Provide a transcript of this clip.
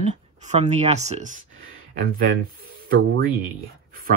From the S's, and then 3 from